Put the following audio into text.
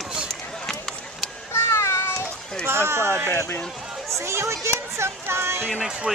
Bye. Hey, high five, Batman. See you again sometime. See you next week.